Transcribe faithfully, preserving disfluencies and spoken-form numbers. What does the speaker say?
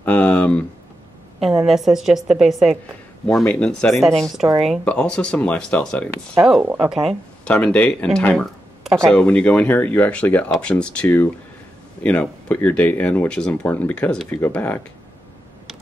Um, And then this is just the basic more maintenance settings. Setting story. But also some lifestyle settings. Oh, okay. Time and date and mm-hmm. timer. Okay. So when you go in here, you actually get options to, you know, put your date in, which is important because if you go back,